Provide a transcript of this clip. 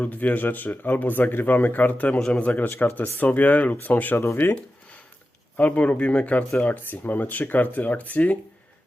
Dwie rzeczy. Albo zagrywamy kartę, możemy zagrać kartę sobie lub sąsiadowi, albo robimy kartę akcji. Mamy trzy karty akcji.